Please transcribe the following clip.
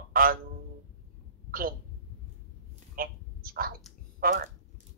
Unclean. And it's like fun.